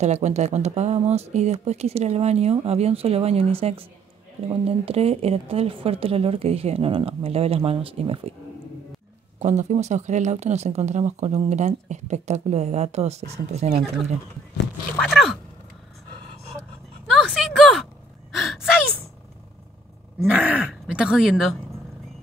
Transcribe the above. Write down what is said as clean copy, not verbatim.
Está la cuenta de cuánto pagamos y después quise ir al baño, había un solo baño unisex, pero cuando entré era tan fuerte el olor que dije: no, no, no, me lavé las manos y me fui. Cuando fuimos a buscar el auto nos encontramos con un gran espectáculo de gatos, es impresionante, miren. ¡4! ¡No, 5! ¡6! ¡Nah! Me está jodiendo.